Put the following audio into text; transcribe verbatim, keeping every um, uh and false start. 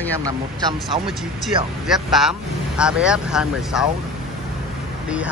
Anh em là một trăm sáu mươi chín triệu, Z tám a bê ét hai mười sáu đi.